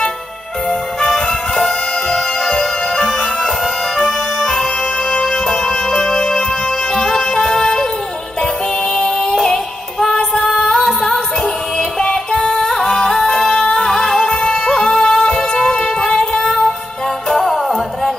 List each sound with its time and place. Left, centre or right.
1.1 s music: centre
8.9 s music: centre
9.9 s female singing: centre
10.8 s music: centre
12.0 s music: centre
13.3 s singing: centre
13.6 s singing: left
13.8 s music: centre